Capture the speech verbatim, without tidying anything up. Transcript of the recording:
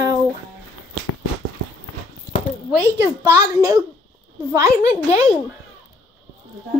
We just bought a new violent game.